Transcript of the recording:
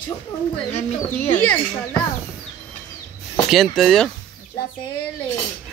Un huevito bien salado. ¿Quién te dio? La CL.